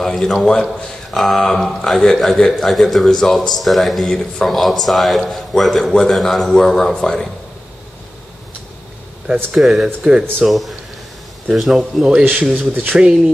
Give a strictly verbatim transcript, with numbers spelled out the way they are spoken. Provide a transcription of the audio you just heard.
You know what? Um, I get, I get, I get the results that I need from outside, whether whether or not whoever I'm fighting. That's good. That's good. So there's no no issues with the training.